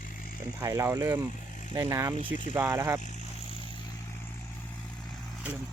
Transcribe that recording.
ต้นไผ่เราเริ่มได้น้ำมีชีวิตชีวาแล้วครับ เริ่ม